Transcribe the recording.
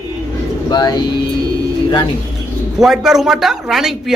ভাই, running. White বার হুমারটা running.